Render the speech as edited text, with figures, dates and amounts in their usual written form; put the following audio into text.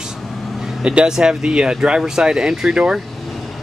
It does have the driver's side entry door.